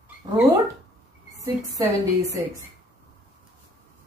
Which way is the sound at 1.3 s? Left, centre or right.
Centre.